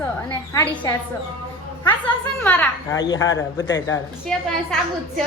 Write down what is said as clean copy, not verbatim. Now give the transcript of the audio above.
અને 450. હાસો હશે ને મારા? હા, એ હારા બધાય તારા. છે તો અહીં સાબુ જ છે.